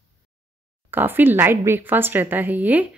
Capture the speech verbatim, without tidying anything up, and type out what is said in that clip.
काफ़ी light breakfast रहता है ये।